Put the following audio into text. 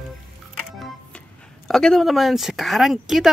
Oke teman-teman, sekarang kita